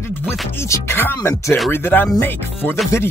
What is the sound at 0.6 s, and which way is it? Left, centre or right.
Speech, left.